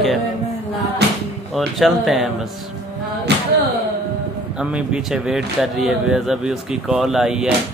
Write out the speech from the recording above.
और चलते हैं बस। अम्मी पीछे वेट कर रही है, अभी उसकी कॉल आई है।